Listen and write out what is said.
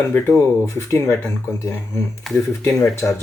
ಬಂದುಬಿಟ್ಟು 15 ವ್ಯಾಟ್ ಅನ್ಕೊತೀನಿ. ಇದು 15 ವ್ಯಾಟ್ ಚಾರ್ಜರ್.